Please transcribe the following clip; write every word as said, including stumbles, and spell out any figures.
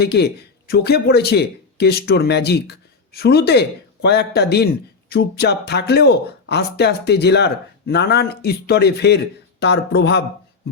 থেকে চোখে পড়েছে কেষ্টর ম্যাজিক। শুরুতে কয়েকটা দিন চুপচাপ থাকলেও আস্তে আস্তে জেলার নানান স্তরে ফের তার প্রভাব।